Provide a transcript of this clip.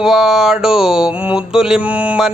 వాడు ముద్దులిమ్మ.